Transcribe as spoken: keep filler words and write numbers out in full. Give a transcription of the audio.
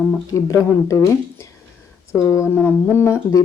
ಇಬ್ಬರ ಹೊಂಟೇವಿ. ಸೊ ನಮ್ಮ ಅಮ್ಮನ್ನ.